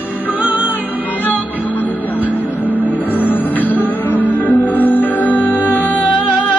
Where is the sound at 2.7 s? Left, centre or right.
Left.